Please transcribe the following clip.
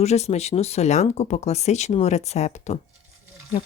Дуже смачну солянку по класичному рецепту.